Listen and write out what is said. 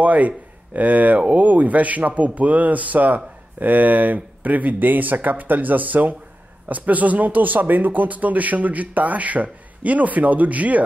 ou investe na poupança, previdência, capitalização. As pessoas não estão sabendo quanto estão deixando de taxa. E no final do dia,